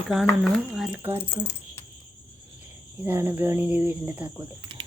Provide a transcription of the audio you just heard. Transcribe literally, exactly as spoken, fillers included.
കാണണോ ആർക്കാർക്കും? ഇതാണ് ബ്രൗണിന്റെ വീടിന്റെ താക്കോൽ.